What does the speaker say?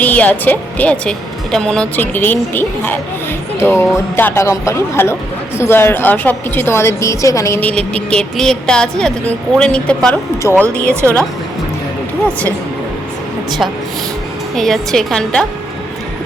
টি আছে, ঠিক আছে। এটা মনে হচ্ছে গ্রিন টি, হ্যাঁ। তো টাটা কোম্পানি ভালো, সুগার সব কিছুই তোমাদের দিয়েছে। এখানে কিন্তু ইলেকট্রিক কেটলি একটা আছে, যাতে তুমি করে নিতে পারো। জল দিয়েছে ওরা, ঠিক আছে। আচ্ছা, এই যাচ্ছে এখানটা।